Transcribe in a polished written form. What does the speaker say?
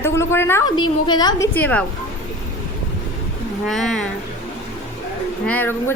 এতগুলো করে নাও, দিয়ে মুখে দাও, দিয়ে চেবাও। হ্যাঁ হ্যাঁ, এরকম করে।